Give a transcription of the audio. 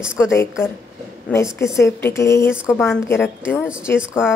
इसको देखकर। मैं इसकी सेफ्टी के लिए ही इसको बांध के रखती हूँ। इस चीज़ को।